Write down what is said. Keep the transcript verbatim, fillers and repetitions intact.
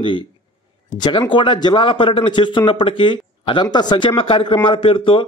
జగన్ కూడా జిల్లాల పర్యటన చేస్తున్నప్పటికీ అదంతా సంక్షేమ కార్యక్రమాల పేరుతో.